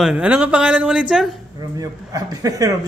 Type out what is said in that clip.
Ano nga pangalan mo ulit, sir? Romeo.